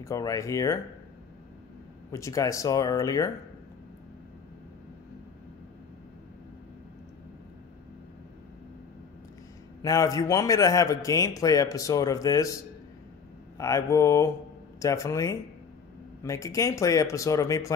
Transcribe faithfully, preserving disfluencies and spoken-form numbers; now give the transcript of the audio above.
Go right here, which you guys saw earlier. Now, if you want me to have a gameplay episode of this, I will definitely make a gameplay episode of me playing.